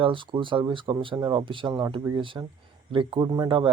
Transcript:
School Service কমিশনের official notification, recruitment of.